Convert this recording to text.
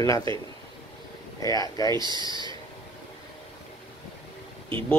Natin. Kaya guys,